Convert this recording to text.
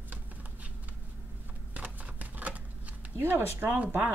You have a strong bond.